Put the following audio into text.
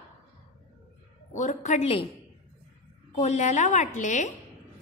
ओरखडले. कोल्ह्याला वाटले.